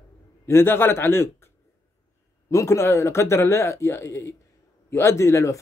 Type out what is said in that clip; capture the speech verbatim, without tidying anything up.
لأن ده غلط عليك، ممكن لا قدر الله يؤدي إلى الوفاة.